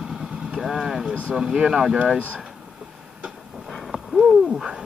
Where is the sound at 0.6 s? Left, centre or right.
Centre.